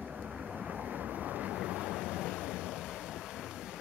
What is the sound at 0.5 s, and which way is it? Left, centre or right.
Vehicle, centre.